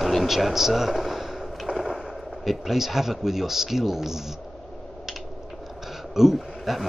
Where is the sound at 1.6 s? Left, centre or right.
Centre.